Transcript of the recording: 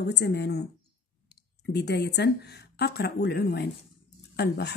80. بداية أقرأ العنوان: البحر.